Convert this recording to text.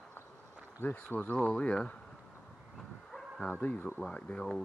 This was all here. Now these look like the old